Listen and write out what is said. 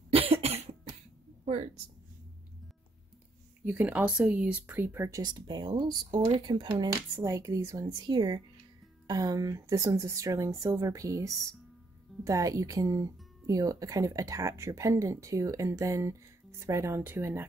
Words. You can also use pre-purchased bails or components like these ones here. This one's a sterling silver piece that you can, kind of attach your pendant to and then thread onto a necklace.